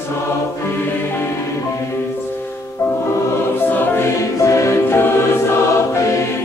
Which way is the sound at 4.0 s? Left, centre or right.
Left.